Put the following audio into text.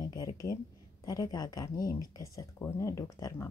ነገር ግን ተደጋጋሚ የሚከሰት ከሆነ ዶክተር።